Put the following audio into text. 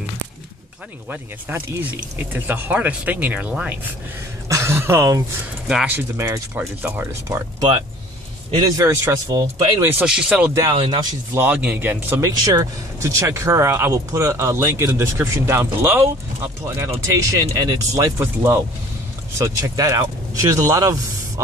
Planning a wedding is not easy. It is the hardest thing in your life. No, actually, the marriage part is the hardest part, but it is very stressful. But anyway, so she settled down and now she's vlogging again. So make sure to check her out. I will put a link in the description down below. I'll put an annotation, and it's Life with Lo. So check that out. She has a lot of